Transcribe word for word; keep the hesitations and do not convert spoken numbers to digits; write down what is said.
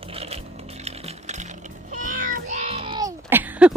Help me!